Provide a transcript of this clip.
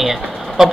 है। और।